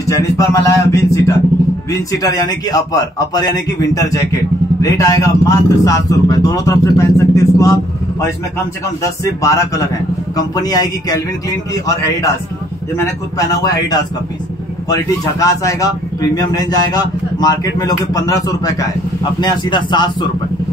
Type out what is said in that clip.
Design. इस बार मैं लाया win seater, win seater यानी कि अपर, अपर यानी कि winter jacket. Rate आएगा मात्र 700 रुपए। दोनों तरफ से पहन सकते हैं इसको आप। और इसमें कम से कम 10 से 12 कलर हैं। कंपनी आएगी कैल्विन क्लीन की और एडिडास की। ये मैंने खुद पहना हुआ है एडिडास का पीस। क्वालिटी झकास आएगा, प्रीमियम रेंज आएगा। मार्केट में लोग 1500 रुपए का है, अपने यहाँ सीधा 700 रुपए।